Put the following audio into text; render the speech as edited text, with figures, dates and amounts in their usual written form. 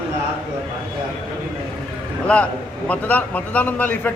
ಅಲ್ಲ, ಮತದಾನದ ಮೇಲೆ ಇಫೆಕ್ಟ್.